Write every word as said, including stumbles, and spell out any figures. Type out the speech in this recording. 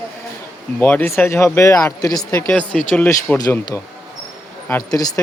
Body size হবে আটত্রিশ থেকে ছিচল্লিশ পর্যন্ত, আটত্রিশ থেকে।